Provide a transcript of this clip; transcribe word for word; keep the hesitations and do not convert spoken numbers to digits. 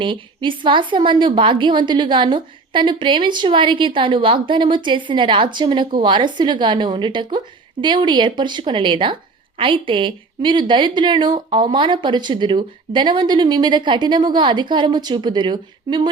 విశ్వాసమందు భాగ్యవంతులుగాను, తను ప్రేమించు వారికి తాను వాగ్దానము చేసిన రాజ్యమునకు వారసులుగాను ఉండుటకు దేవుడు ఏర్పరచుకొనలేదా? అయితే మీరు దరిద్రులను అవమానపరుచుదురు, ధనవంతులు మీ మీద కఠినముగా అధికారము చూపుదురు. మిమ్ము.